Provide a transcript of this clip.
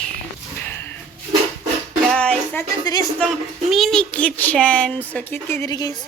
Guys, nato diri sa tong mini kitchen. So cute kay diri, guys.